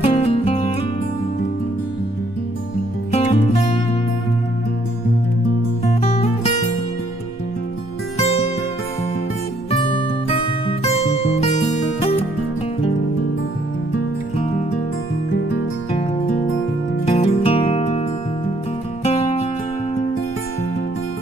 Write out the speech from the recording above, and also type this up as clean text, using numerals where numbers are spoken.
(no speech)